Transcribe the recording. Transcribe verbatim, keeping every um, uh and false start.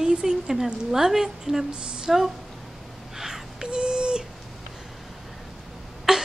Amazing, and I love it, and I'm so happy.